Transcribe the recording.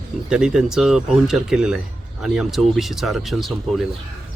त्यांनी त्यांचं पाहुणचार केलेलं आहे आणि आमचं ओबीसीचं आरक्षण संपवलेलं आहे.